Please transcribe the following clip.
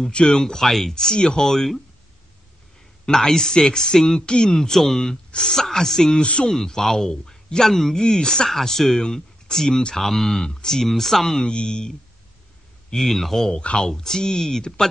象攜之去？乃石性堅重，沙性鬆浮，因於沙上，漸沉漸深矣。緣何求之不？